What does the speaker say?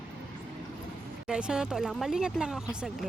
Guys, sa totoo lang, malingat lang ako saglit.